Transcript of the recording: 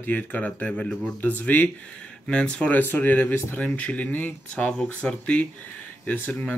Երկար է տևելու, որ դզվի, նենց որ այսօր երևի սթրիմ չի լինի, ցավոք սրտի, ես էլ մի